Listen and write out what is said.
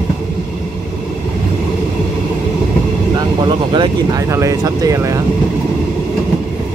นั่งบนรถผมก็ได้กลิ่นไอทะเลชัดเจนเลยครับ